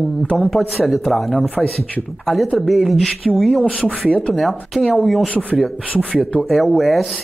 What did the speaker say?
Então não pode ser a letra A, né? Não faz sentido. A letra B, ele diz que o íon sulfeto, né? Quem é o íon sulfeto? É o